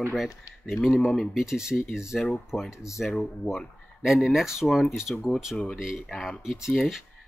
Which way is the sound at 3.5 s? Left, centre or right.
Left.